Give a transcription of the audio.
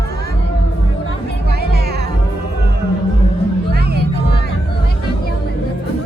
ร้องเพลงไว้แหละ จับมือไว้ข้างเดียวเหมือน